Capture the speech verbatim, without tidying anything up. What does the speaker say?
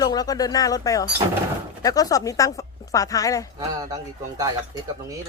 ลงแล้วก็เดินหน้ารถไปเหรอ แล้วก็สอบนี้ตั้งฝาท้ายเลย อ่าตั้งที่ตรงใต้กับติดกับตรงนี้.